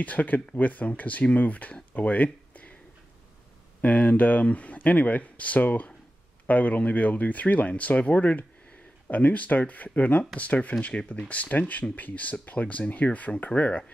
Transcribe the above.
Took it with him because he moved away. And anyway, so I would only be able to do 3 lanes. So I've ordered a new start, or not the start finish gate, but the extension piece that plugs in here from Carrera.